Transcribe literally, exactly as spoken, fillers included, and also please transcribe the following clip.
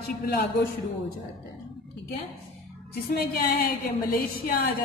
Archipelago शुरू हो जाता है, ठीक है, जिसमें क्या है कि मलेशिया आ।